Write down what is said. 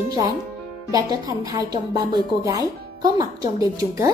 Trứng rán đã trở thành 2 trong 30 cô gái có mặt trong đêm chung kết.